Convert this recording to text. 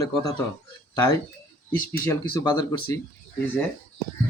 কথা তো, তাই স্পেশাল কিছু বাজার করছি। এই যে।